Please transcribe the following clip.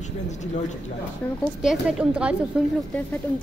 Beschweren sich die Leute gleich. Dann ruft der fährt um 3:05 Uhr los, der fährt um.